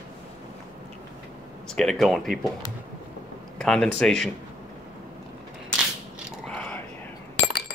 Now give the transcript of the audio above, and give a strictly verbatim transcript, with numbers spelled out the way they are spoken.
Let's get it going, people. Condensation.